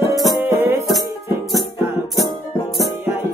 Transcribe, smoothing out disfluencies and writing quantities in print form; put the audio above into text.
সেই প্রেমিকা বন্ধু।